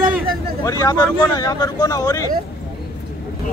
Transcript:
और यहाँ पे रुको ना, यहाँ पे रुको ना। और।